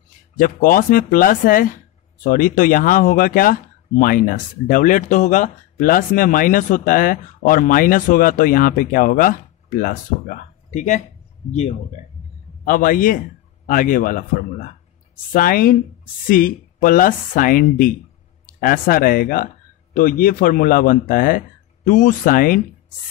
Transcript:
जब कॉस में प्लस है सॉरी, तो यहाँ होगा क्या, माइनस, डबलेट तो होगा, प्लस में माइनस होता है और माइनस होगा तो यहाँ पे क्या होगा, प्लस होगा। ठीक है, ये हो गए। अब आइए आगे वाला formula, sine C plus sine D ऐसा रहेगा, तो ये फॉर्मूला बनता है 2 साइन।